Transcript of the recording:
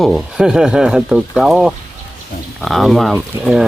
ตัวเก่า เอามา เอ